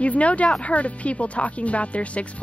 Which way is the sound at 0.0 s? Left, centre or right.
Left.